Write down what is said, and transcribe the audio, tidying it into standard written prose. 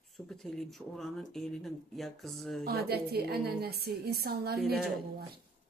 Sübut eləyim ki, oranın elinin ya qızı, ya adəti, oğlu, ənənəsi, insanlar necə olurlar?